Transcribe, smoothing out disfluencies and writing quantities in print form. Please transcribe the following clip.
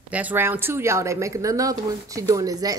That's round two, y'all. They making another one. She doing the exact